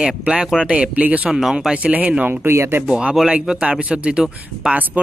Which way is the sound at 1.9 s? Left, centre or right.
Right.